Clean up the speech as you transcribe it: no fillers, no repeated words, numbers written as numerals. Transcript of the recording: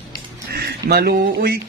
Maluoy.